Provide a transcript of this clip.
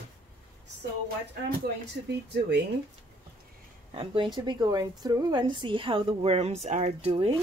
So what I'm going to be doing, I'm going to be going through and see how the worms are doing.